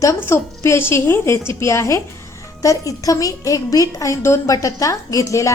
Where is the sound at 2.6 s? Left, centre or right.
Left.